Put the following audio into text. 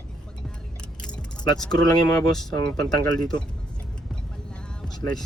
Flat screw lang yung mga boss ang pantanggal dito. Slice.